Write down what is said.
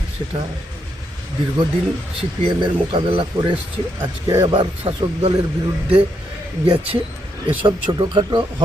সেটা দীর্ঘদিন সিপিএমের মোকাবেলা করে এসছি, আজকে আবার শাসক দলের বিরুদ্ধে গেছে। এসব ছোটোখাটো।